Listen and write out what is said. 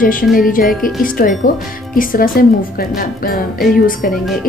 Suggestion ले ली जाए कि इस टॉय को किस तरह से मूव करना, यूज़ करेंगे।